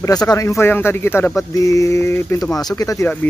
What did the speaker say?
Berdasarkan info yang tadi kita dapat di pintu masuk, kita tidak